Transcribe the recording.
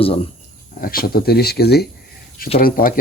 ওজন 130 কেজি। সুতরাং তাকে।